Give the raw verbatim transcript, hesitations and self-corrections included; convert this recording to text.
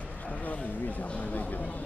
下からのイメージあんまりないけど。